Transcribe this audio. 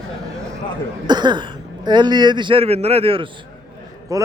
57'şer bin lira diyoruz.